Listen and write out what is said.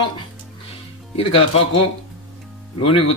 Y de cada poco, lo único que